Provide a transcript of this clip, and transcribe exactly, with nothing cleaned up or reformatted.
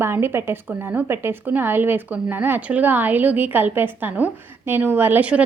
బాండి పెట్టేసుకున్నాను. పెట్టేసుకుని ఆయిల్ వేసుకుంటున్నాను. యాక్చువల్గా ఆయిల్ గీ కలిపేస్తాను నేను. వరలక్ష్మి.